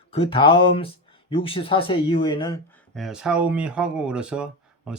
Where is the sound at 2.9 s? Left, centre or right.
Centre.